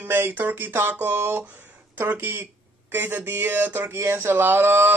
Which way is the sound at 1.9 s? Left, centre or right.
Right.